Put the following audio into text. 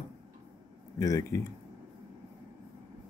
ये देखिए।